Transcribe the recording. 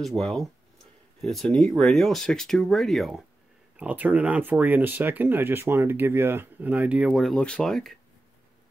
As well. And it's a neat radio, 6-tube radio. I'll turn it on for you in a second. I just wanted to give you an idea what it looks like.